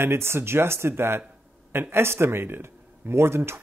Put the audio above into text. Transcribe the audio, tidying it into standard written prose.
And it suggested that an estimated more than